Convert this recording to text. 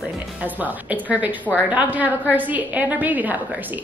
as well. It's perfect for our dog to have a car seat and our baby to have a car seat.